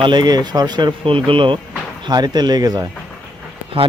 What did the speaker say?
লেগে সরষের ফুলগুলো হাঁড়িতে লেগে যায়।